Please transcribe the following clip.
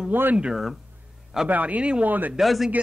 Wonder about anyone that doesn't get